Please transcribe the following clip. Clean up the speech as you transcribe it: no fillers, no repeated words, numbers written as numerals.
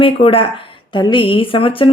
కూడా. తల్లి ఈ సంవత్సరం.